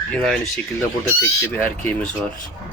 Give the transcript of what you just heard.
Yine aynı şekilde burada tekli bir erkeğimiz var.